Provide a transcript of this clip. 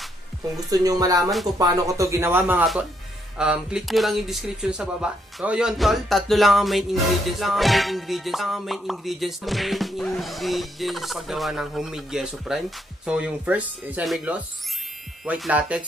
Kung gusto nyo malaman kung paano ko to ginawa mga tol, click nyo lang yung description sa baba. So yun tol, tatlo lang ang main ingredients, paggawa ng homemade Gesso Prime. So yung first is semi-gloss, white latex.